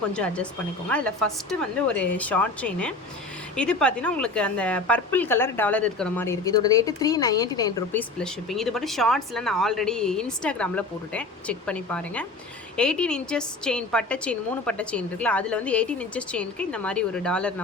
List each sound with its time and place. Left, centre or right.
0.1 s a woman's voice: centre
8.2 s a woman's voice: centre